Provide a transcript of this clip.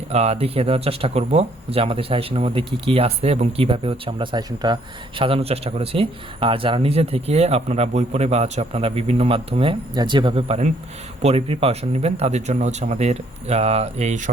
দেখিয়ে দেওয়ার চেষ্টা করব যে আমাদের সাজেশনের মধ্যে কি কি আছে এবং কিভাবে হচ্ছে আমরা সাজেশনটা সাজানোর চেষ্টা করেছি। আর যারা নিজে থেকে আপনারা বই পড়ে বা হচ্ছে আপনারা বিভিন্ন মাধ্যমে যেভাবে পারেন পরে প্রিপারেশন নেবেন, তাদের জন্য হচ্ছে আমাদের এই।